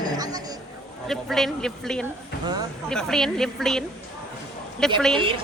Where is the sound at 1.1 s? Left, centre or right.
Centre.